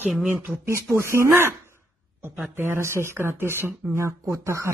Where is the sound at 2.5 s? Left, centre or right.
Right.